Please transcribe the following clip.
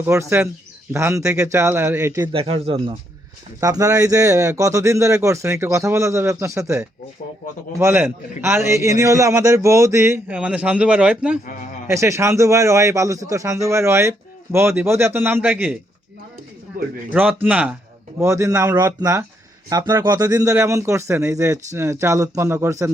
করছেন ধান থেকে চাল, আর এটি দেখার জন্য। তা আপনারা এই যে কতদিন ধরে করছেন, একটু কথা বলা যাবে আপনার সাথে? বলেন। আর ইনি হলো আমাদের বৌদি, মানে সঞ্জুভাইয়ের ওয়াইফ না? এসে সঞ্জুভাইয়ের ওয়াইফ, আলোচিত সঞ্জুভাইয়ের ওয়াইফ বৌদি। বৌদি, আপনার নামটা কি? রত্না। বৌদির নাম রত্না। আপনারা কতদিন ধরে এমন করছেন, এই যে চাল উৎপন্ন করছেন?